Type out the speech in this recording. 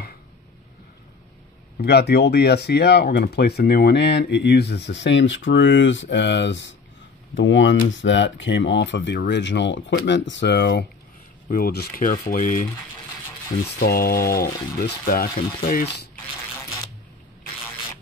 We've got the old ESC out. We're going to place the new one in. It uses the same screws as the ones that came off of the original equipment, so we will just carefully install this back in place.